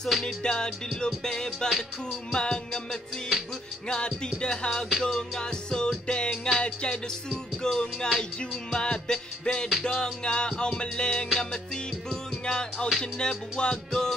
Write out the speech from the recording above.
ဆိုနေတာဒီလိုပဲဘာတခုမှငါမသိဘူးငါတိတဲ့ဟာကိုငါဆိုတဲ့ငါကြိုက်တဲ့စုကိုငါယူမပဲဘယ်တော့ငါအောင်မလဲငါမသိဘူးငါအောင်ချင်တဲ့ဘဝကို။